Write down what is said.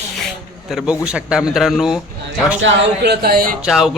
तर बघू शकता मित्रांनो, चहा उकळत आहे. चहा.